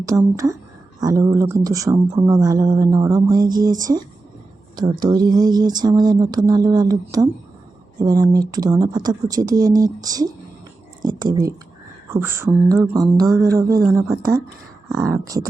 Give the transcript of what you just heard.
দমটা। আলুগুলো কিন্তু সম্পূর্ণ ভালোভাবে নরম হয়ে গিয়েছে। তো তৈরি হয়ে গিয়েছে আমাদের নতুন আলুর আলুর দম। এবার আমি একটু ধনে পাতা কুচি দিয়ে নিচ্ছি, এতে খুব সুন্দর গন্ধও বেরোবে ধনে পাতার, আর খেতে।